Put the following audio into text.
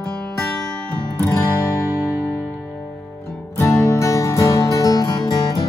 (no speech)